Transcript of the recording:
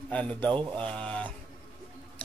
Ano daw,